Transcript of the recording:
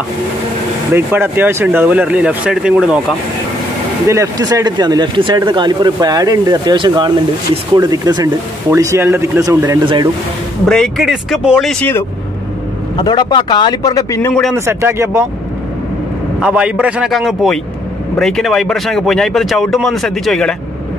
Brake pad അത്യാവശ്യമുണ്ട്. അതുപോലെ left സൈഡത്തെയും കൂടി നോക്കാം. ഇത് ലെഫ്റ്റ് സൈഡത്തെയാണ്. ലെഫ്റ്റ് സൈഡത്തെ കാലിപ്പർ പാഡ് ഉണ്ട്, അത്യാവശ്യം കാണുന്നുണ്ട്. ഡിസ്ക് ഉണ്ട്, തിക്നെസ് ഉണ്ട്, പോളിഷ് ചെയ്യാനുള്ള തിക്നെസ് ഉണ്ട് രണ്ട് സൈഡും. Brake disk polish ചെയ്തു. അതോടൊപ്പം ആ കാലിപ്പറിന്റെ പിന്നും കൂടി ഒന്ന് സെറ്റാക്കിയപ്പോൾ ആ വൈബ്രേഷനൊക്കെ അങ്ങ് പോയി, ബ്രേക്കിന്റെ വൈബ്രേഷനൊക്കെ പോയി. ഞാൻ ഇപ്പോൾ ചവിട്ടുമ്പോൾ ഒന്ന് ശ്രദ്ധിച്ചു നോക്കിക്കളെ.